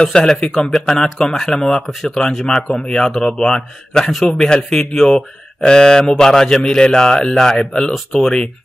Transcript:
وسهلا فيكم بقناتكم أحلى مواقف شطرنج، معكم إياد رضوان. رح نشوف بهالفيديو مباراة جميلة للاعب الأسطوري.